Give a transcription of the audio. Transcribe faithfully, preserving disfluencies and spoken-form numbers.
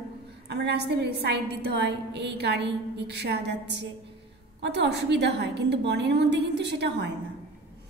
আমরা রাস্তায় বেরিয়ে সাইড দিতে হয়, এই গাড়ি রিক্সা যাচ্ছে, কত অসুবিধা হয়, কিন্তু বনের মধ্যে কিন্তু সেটা হয় না।